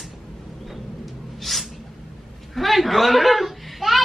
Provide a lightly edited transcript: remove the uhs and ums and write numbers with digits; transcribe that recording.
Hi, Gunner.